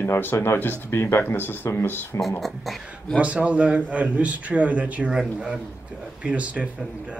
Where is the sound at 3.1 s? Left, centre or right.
Right.